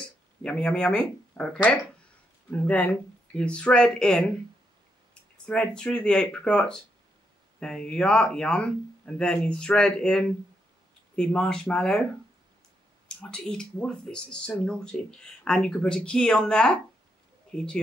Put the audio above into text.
Yummy, yummy, yummy. Okay. And then you thread through the apricot. There you are, yum. And then you thread in the marshmallow. I want to eat all of this, it's so naughty. And you can put a key on there, key to